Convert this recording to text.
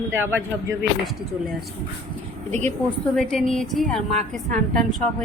মধ্যে আবার ঝপঝপিয়ে বৃষ্টি চলে আসলো। এদিকে পোস্ত বেটে নিয়েছি, আর মাকে স্নান টান সব হয়ে।